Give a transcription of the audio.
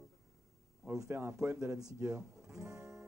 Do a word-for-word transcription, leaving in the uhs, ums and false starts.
On va vous faire un poème d'Alan Seeger.